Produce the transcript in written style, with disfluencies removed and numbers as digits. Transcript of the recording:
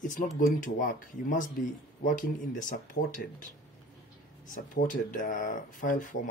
It's not going to work. You must be working in the supported file format.